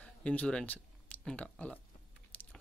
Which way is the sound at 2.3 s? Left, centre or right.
Left.